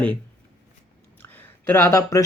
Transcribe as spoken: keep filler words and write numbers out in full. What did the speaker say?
तर आता प्रश्न.